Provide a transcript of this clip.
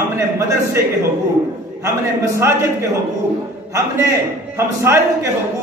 हमने मदरसे के हुकूक, हमने मसाजिद के हुकूक, हमने हमसायों के हुकूक।